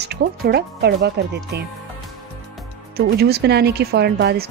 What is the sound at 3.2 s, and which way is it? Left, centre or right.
Speech, right.